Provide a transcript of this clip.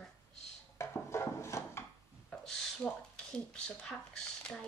That's what keeps the pack staying.